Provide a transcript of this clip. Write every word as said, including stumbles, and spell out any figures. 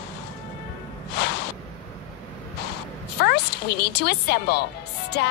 First, we need to assemble. Stack.